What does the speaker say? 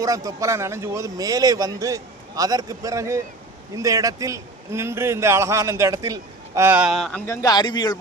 பூரா தொப்பெல்லாம் நனைஞ்சு போது மேலே வந்து அதற்கு பிறகு இந்த இடத்தில் நின்று இந்த அழகான இந்த இடத்தில் அங்கங்கே அருவிகள்.